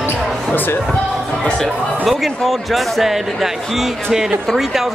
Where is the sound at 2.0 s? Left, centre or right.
Centre.